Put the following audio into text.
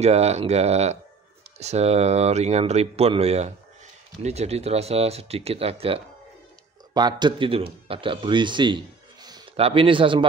Nggak seringan ribbon loh ya. Ini jadi terasa sedikit agak padat gitu loh, agak berisi. Tapi ini saya sempat.